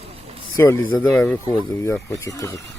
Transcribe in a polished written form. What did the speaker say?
Все, Ліза, давай виходимо, я хочу теж.